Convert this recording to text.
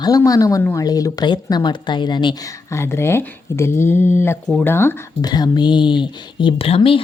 ಕಾಲಮಾನವನ್ನು ಅಳೆಯಲು ಪ್ರಯತ್ನ ಮಾಡ್ತಾ ಇದ್ದಾನೆ. ಆದರೆ ಇದೆಲ್ಲ ಕೂಡ ಭ್ರಮೆ. ಈ ಭ್ರಮೆ.